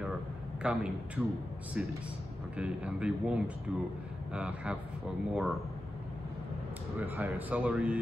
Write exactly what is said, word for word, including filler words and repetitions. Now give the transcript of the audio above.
Are coming to cities, okay, and they want to uh, have more higher salary.